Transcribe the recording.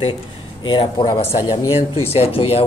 Era por avasallamiento y se ha hecho ya